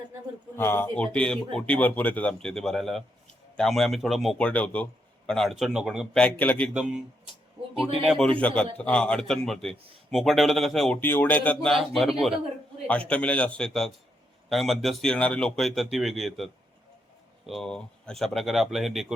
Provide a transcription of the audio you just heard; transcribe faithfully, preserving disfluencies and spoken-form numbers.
भरपूर हा, ladies येतात, ओटी ओटी भरपूर येतात आमच्या इथे भरायला. त्यामुळे आम्ही थोडं मोकळं ठेवतो, कारण अडचण नको. पॅक केला की एकदम ओटी नाही भरू शकत. हा, अडचण पडते. मोकळं ठेवलं तर कसं आहे, ओटी एवढ्या येतात ना भरपूर. भरपूर येतात. अष्टमीला जास्त येतात, कारण मध्यस्थी येणारे लोक येतात, ती वेगळी येतात. सो अशा प्रकारे आपलं हे डेकोरेशन.